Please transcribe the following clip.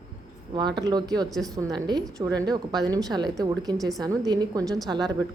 వాటర్లోకి వచ్చేస్తుందండి. చూడండి, ఒక 10 నిమిషాలు అయితే ఉడికించేసాను. దీన్ని కొంచెం చల్లారబెట్టుకు.